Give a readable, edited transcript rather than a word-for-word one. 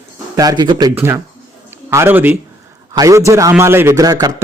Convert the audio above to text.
తార్కిక ప్రజ్ఞ. ఆరవది, అయోధ్య రామాలయ విగ్రహకర్త.